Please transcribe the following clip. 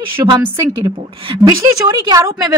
शुभम सिंह की रिपोर्ट। बिजली चोरी के आरोप में।